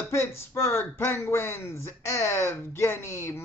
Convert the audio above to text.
The Pittsburgh Penguins, Evgeni.